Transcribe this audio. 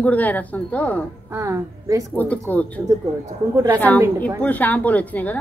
కుంకుడుకాయ రసంతో ఉతుక్కోవచ్చు. కుంకుడు రసం. ఇప్పుడు షాంపూలు వచ్చినాయి కదా.